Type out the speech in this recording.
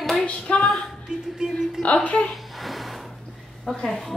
Wish, come on. Okay. Okay.